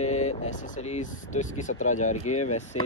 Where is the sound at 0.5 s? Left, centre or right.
Left.